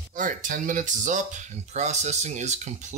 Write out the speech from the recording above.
All right, 10 minutes is up and processing is complete.